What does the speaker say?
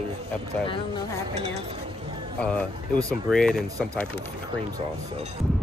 Appetizer. I don't know how to pronounce it. It was some bread and some type of cream sauce. So.